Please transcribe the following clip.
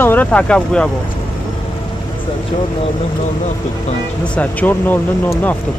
Номеро така бугӯя бо. 904 09 09 75. 904 09 09.